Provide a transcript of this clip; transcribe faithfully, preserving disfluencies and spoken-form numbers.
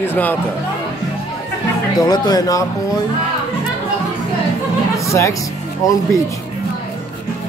Znáte. Tohle to je nápoj Sex on Beach.